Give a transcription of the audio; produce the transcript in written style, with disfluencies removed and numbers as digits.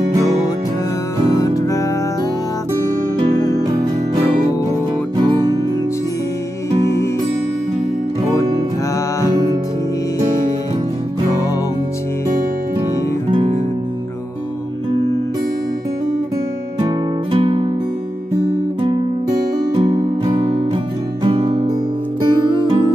โปรดเถิดรัก โปรดบ่งชี้ หนทางที่ครองชีพนี้รื่นรม